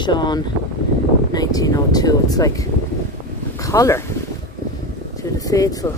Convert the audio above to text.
Sean, 1902. It's like a collar to the faithful.